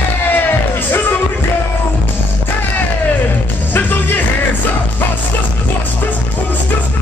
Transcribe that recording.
Here we go. Hey, then throw your hands up, hustlers, busters, boosters.